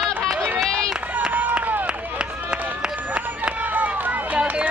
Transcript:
Go here.